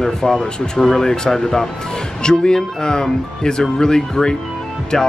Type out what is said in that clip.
Their fathers, which we're really excited about. Julian is a really great